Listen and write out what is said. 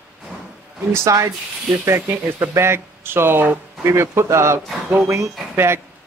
Inside this packing is the bag, so we will put a roving bag.